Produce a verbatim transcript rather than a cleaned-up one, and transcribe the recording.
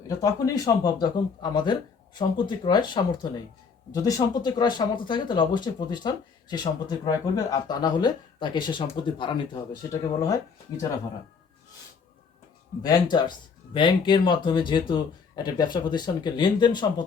এটা তখনই সম্ভব যখন আমাদের সম্পত্তি ক্রয়ের সামর্থ্য নেই। যদি সম্পত্তি ক্রয়ের সামর্থ্য থাকে, তাহলে অবশ্যই প্রতিষ্ঠান সেই সম্পত্তি ক্রয় করবে, আর তা না হলে তাকে সে সম্পত্তি ভাড়া নিতে হবে, সেটাকে বলা হয় ইজারা ভাড়া। ব্যাংক চার্জ, ব্যাংকের মাধ্যমে যেহেতু একটা ব্যবসা প্রতিষ্ঠানকে লেনদেন সম্পদ।